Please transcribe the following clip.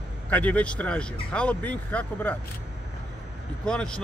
Kad je već tražio. Halo Bing, kako brat? I konačno.